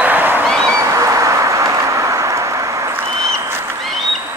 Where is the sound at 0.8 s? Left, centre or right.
Right.